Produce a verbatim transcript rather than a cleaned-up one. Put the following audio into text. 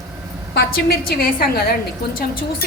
పచ్చిమిర్చి వేసాం కదండి, కొంచెం చూసి.